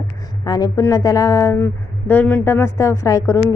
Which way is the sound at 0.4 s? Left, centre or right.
Centre.